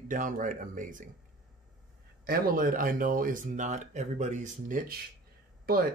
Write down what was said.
Downright amazing. AMOLED, I know, is not everybody's niche, but